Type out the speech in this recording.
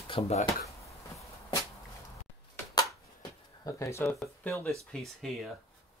Come back. Okay, so I've built this piece here.